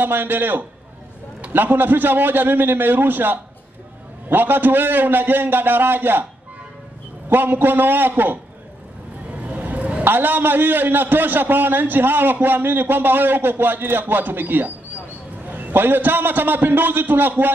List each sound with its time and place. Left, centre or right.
0.0 s a man's voice: right
7.2 s a man's voice: right
9.3 s vehicle: right
10.0 s a man's voice: right